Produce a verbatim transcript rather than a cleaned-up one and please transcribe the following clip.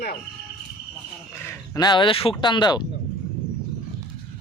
না, ওই যে শুক টান দাও।